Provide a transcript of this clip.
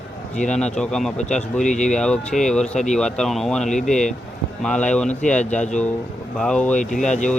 જીરાના ચોકામાં 50 બોરી જેવી આવક છે. વરસાદી વાતાવરણ હોવાના લીધે માલ આવ્યો નથી આજ જાજો. ભાવ હોય ઢીલા જેવો.